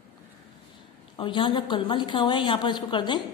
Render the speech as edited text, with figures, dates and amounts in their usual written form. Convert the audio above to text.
और यहाँ जो कलमा लिखा हुआ है यहाँ पर इसको कर दें।